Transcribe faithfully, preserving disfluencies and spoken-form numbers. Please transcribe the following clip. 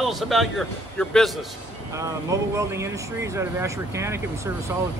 Tell us about your, your business. Uh, Mobile Welding Industries out of Ashford, Connecticut. We service all of